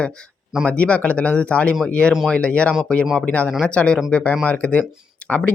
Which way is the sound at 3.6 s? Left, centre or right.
Left.